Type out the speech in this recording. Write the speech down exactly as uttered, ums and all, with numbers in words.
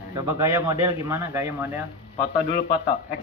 Coba gaya model gimana gaya model? Foto dulu foto.